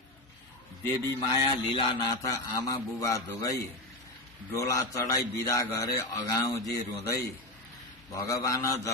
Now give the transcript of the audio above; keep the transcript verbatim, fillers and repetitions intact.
देवी माया लीलानाथ आमा बुबा दुवै डोला चढाई बिदा गरे अगाउजी रुँदै। भगवान।